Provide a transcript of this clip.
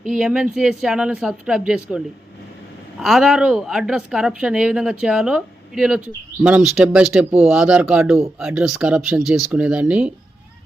ఈ ఎంఎన్సిఎస్ ఛానల్ని సబ్స్క్రైబ్ చేసుకోండి. ఆధారు అడ్రస్ కరప్షన్ ఏ విధంగా చేయాలో వీడియోలో మనం step by step Aadhaar card address correction చేసుకునేదాన్ని.